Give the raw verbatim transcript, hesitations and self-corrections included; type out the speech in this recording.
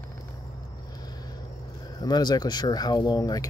I'm not exactly sure how long I can.